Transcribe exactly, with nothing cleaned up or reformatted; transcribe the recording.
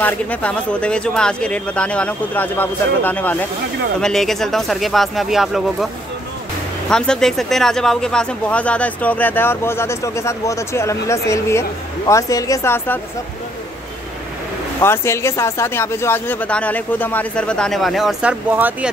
Market में famous होते हुए जो मैं आज के रेट बताने वाला हूँ, खुद राजा बाबू सर बताने वाले हैं। तो मैं लेके चलता हूँ सर के पास में अभी आप लोगों को। हम सब देख सकते हैं राजा बाबू के पास में बहुत ज़्यादा स्टॉक रहता है और बहुत ज़्यादा स्टॉक के साथ बहुत अच्छी अल्हम्दुलिल्लाह सेल भी है। और सेल के साथ साथ और सेल के साथ साथ यहाँ पे जो आज मुझे बताने वाले हैं खुद हमारे सर बताने वाले हैं। और सर बहुत ही।